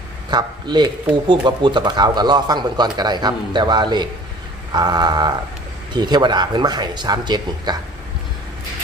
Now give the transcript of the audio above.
ครับเลขปูพุ่มกับปูตะปะขาวก็ล่อฟังเบิ่งก่อนก็ได้ครับ แต่ว่าเลข ที่เทวดาเพิ่นมาให้37นี่ก็